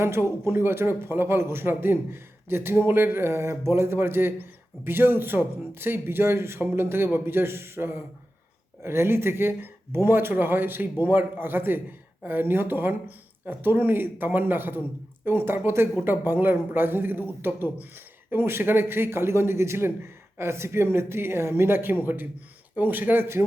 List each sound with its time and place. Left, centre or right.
0.0 s speech: right